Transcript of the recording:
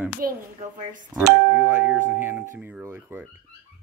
Jamie, go first. All right, you light yours and hand them to me really quick.